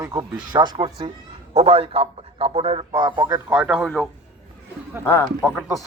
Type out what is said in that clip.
খুব বিশ্বাস করছি। ও ভাই, কাপনের পকেট কয়টা হইল? হ্যাঁ, পকেট তো।